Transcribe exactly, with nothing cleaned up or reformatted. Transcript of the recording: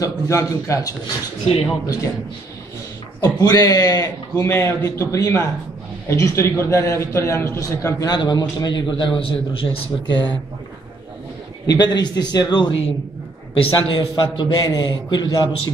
Ti do anche un calcio adesso. Sì, no. Perché? Oppure, come ho detto prima, è giusto ricordare la vittoria dell'anno scorso del campionato, ma è molto meglio ricordare quando si è retrocessi, perché ripetere gli stessi errori pensando di aver fatto bene, quello ti dà la possibilità.